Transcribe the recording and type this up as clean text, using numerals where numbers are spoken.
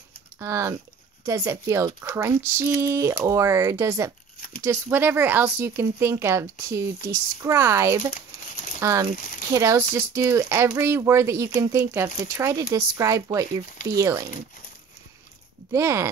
Does it feel crunchy, or does it just whatever else you can think of to describe? Kiddos, just do every word that you can think of to try to describe what you're feeling. Then